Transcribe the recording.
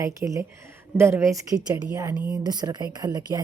केले. दरवेळेस खिचडी आणि दुसरं काही खाल्लं की.